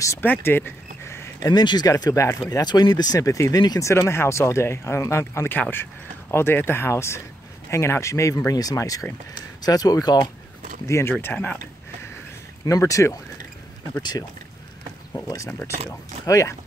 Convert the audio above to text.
Respect it. And then she's got to feel bad for you. That's why you need the sympathy. Then you can sit on the house all day, on the couch, all day at the house, hanging out. She may even bring you some ice cream. So that's what we call the injury timeout. Number two. Number two. What was number two? Oh yeah.